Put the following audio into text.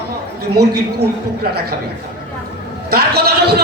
তুই মুরগির কোন টুকরাটা খাবি? তার কথা যখন।